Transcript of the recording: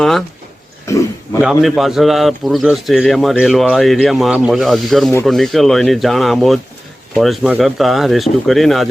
ગામની પાછળ આ પૂરગ્રસ્ત એરિયામાં, રેલવાળા એરિયામાં અજગર મોટો નીકળેલો, એની જાણ આમોદ ફોરેસ્ટમાં કરતા રેસ્ક્યુ કરીને આજે.